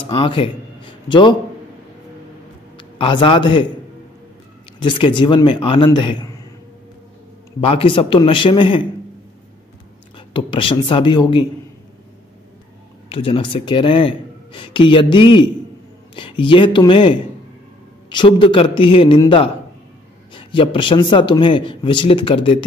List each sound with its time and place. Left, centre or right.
0.1 s speech: left
2.8 s a man's voice: left
4.8 s speech: left
7.6 s speech: left
10.1 s speech: left
13.1 s speech: left